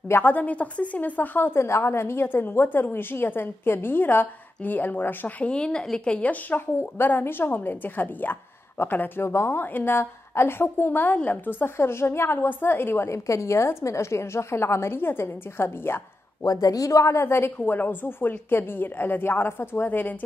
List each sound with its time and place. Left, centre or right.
0.2 s a woman's voice: left
5.4 s a woman's voice: centre
6.8 s a woman's voice: left
16.4 s a woman's voice: left